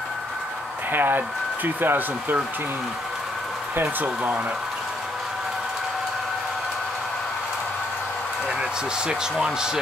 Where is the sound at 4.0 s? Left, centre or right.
Right.